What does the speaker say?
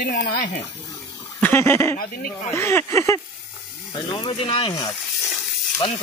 दिन मनाए हैं, 9 दिन नहीं खाए, 9वें दिन आए हैं आज। बंद।